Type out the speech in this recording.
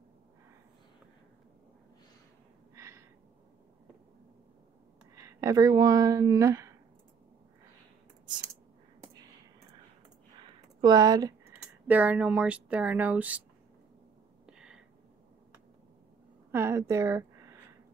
Everyone glad there are no more, there are no, there.